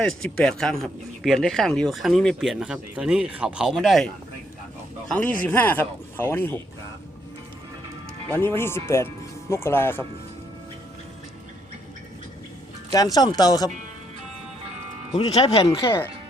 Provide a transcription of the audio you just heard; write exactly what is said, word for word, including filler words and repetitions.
สิบแปดครั้งครับ เปลี่ยนได้ข้างเดียวข้างนี้ไม่เปลี่ยนนะครับ ตอนนี้เขาเผามาได้ ครั้งที่สิบห้าครับ เผาวันที่หก วันนี้วันที่สิบแปดมกราครับ การซ่อมเตาครับ ผมจะใช้แผ่นแค่